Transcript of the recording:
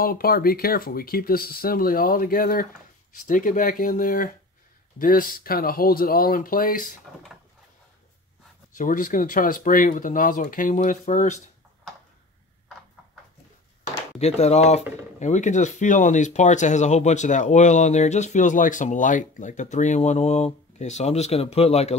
Apart, be careful. We keep this assembly all together, stick it back in there. This kind of holds it all in place. So we're just going to try to spray it with the nozzle it came with first. Get that off, and we can just feel on these parts. It has a whole bunch of that oil on there. It just feels like some light, like the 3-in-1 oil. Okay, so I'm just going to put like a